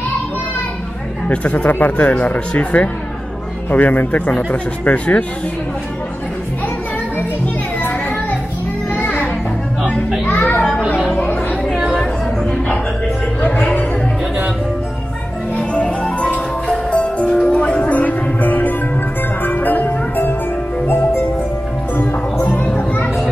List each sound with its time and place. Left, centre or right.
1.3 s speech: left
3.7 s a child's voice: left
8.9 s children playing: left
10.2 s a child's voice: left
12.0 s a sound: centre
15.5 s music: left
21.9 s music: left